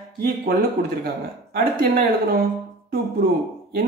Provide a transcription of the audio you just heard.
ஈக்குவல்னு கொடுத்துருக்காங்க. அடுத்து என்ன எழுதணும்? To prove. என்ன?